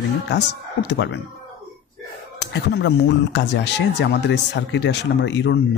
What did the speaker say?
কাজ করতে পারবেন। এখন আমরা মূল কাজে আসে যে আমাদের এই সার্কিটে আসলে আমরা ইরোর।